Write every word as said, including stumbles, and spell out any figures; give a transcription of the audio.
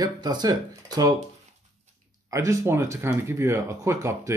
Yep, that's it. So I just wanted to kind of give you a, a quick update.